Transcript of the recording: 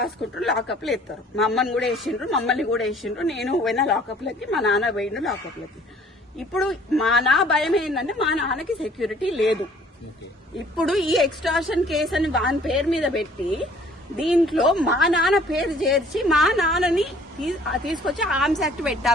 రాసుకుంటారు, లాకప్లు ఎత్తారు. మా అమ్మని కూడా వేసిండ్రు, మమ్మల్ని కూడా వేసిండ్రు. నేను పోయినా లాకప్లకి, మా నాన్న పోయిండు లాకప్లకి. ఇప్పుడు నా భయం ఏంటంటే మా నాన్నకి సెక్యూరిటీ లేదు. ఇప్పుడు ఈ ఎక్స్టార్షన్ కేసు అని వాని పేరు మీద పెట్టి దీంట్లో మా నాన్న పేరు చేర్చి మా నాన్నని తీసుకొచ్చి ఆర్మ్స్ యాక్ట్ పెట్టాలి.